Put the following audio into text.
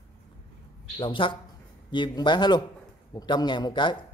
Lồng sắt gì cũng bán hết luôn, 100.000 một cái.